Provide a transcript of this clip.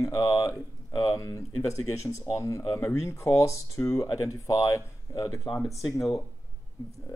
Investigations on marine cores to identify the climate signal.